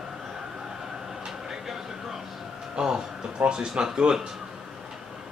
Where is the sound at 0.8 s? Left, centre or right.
Centre.